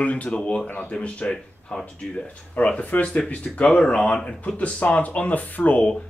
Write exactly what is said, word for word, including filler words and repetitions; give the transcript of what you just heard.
Into the wall, and I'll demonstrate how to do that. All right, the first step is to go around and put the signs on the floor.